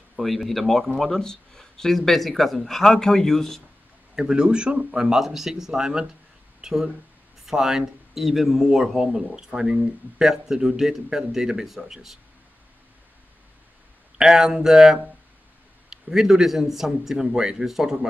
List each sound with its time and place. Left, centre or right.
0.1 s speech: centre
4.1 s a man's voice: centre
5.0 s a man's voice: centre
14.1 s a man's voice: centre